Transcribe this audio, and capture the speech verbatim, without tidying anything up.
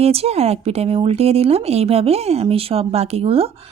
দিয়েছি আর এক পিঠ আমি উল্টিয়ে দিলাম। এইভাবে আমি সব বাকিগুলো।